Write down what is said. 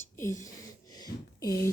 এই।